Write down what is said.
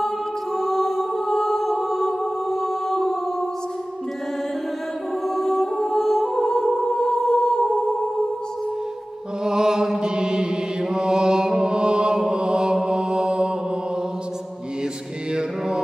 Sanctus Deus. Agios Ischyros.